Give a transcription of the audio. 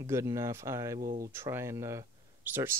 good enough, I will try and start.